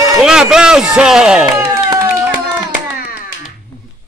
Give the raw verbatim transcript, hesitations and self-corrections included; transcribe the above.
¡Un aplauso!